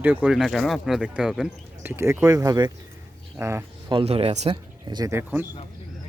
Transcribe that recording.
Video করি না কেন আপনারা দেখতে পাবেন ঠিক একইভাবে ফল ধরে আছে। এই যে দেখুন।